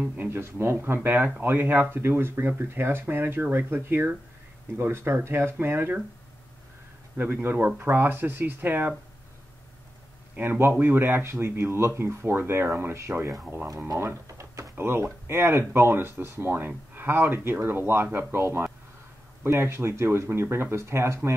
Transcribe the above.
And just won't come back. All you have to do is bring up your task manager, right click here, and go to Start Task Manager. Then we can go to our Processes tab, and what we would actually be looking for there, I'm going to show you. Hold on one moment. A little added bonus this morning, how to get rid of a locked up gold mine. What you actually do is when you bring up this task manager,